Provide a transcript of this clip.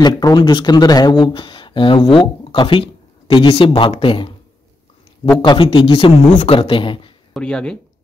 Electron जो उसके अंदर है वो काफ़ी तेज़ी से भागते हैं, वो काफ़ी तेज़ी से मूव करते हैं और ये आगे।